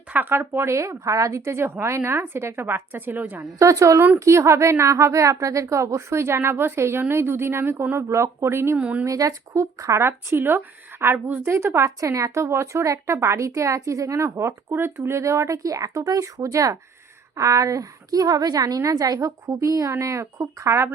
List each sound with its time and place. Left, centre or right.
0.1 s a woman's voice: right
1.4 s a woman's voice: right
3.6 s a woman's voice: right
8.8 s a woman's voice: right
9.0 s a woman's voice: right
10.0 s a woman's voice: right
11.9 s a woman's voice: right
15.2 s speech: right
16.0 s a woman's voice: right